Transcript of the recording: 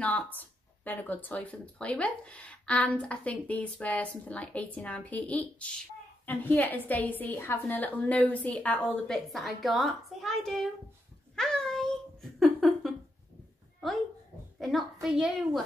Not been a good toy for them to play with. And I think these were something like 89p each. And here is Dayzee having a little nosy at all the bits that I got. Say hi, Do. Hi. Oi, they're not for you.